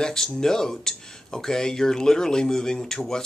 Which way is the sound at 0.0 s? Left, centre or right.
Centre.